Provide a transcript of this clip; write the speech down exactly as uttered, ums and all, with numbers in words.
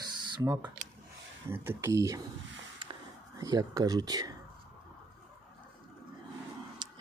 Смак такий, як кажуть,